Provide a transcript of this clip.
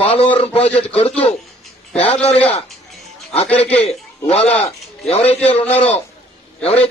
Polavaram project కడుతూ parallel గా అక్కడికి వాళ్ళ ఎవరైతే ఉన్నారో ఎవరైతే.